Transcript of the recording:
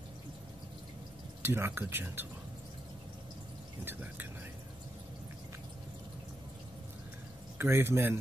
Do not go gentle into that good night. Gravemen